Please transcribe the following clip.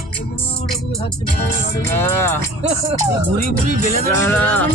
ঘুরি ঘুরি বেলে।